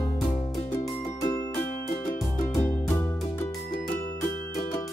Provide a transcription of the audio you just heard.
(no speech)